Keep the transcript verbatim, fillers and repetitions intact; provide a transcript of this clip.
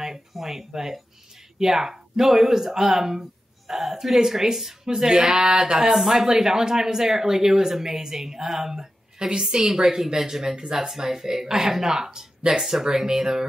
My point, but yeah, no, it was um, uh, Three Days Grace was there. Yeah, that's uh, My Bloody Valentine was there. Like, it was amazing. Um, Have you seen Breaking Benjamin? Because that's my favorite. I have not. Next to Bring Me the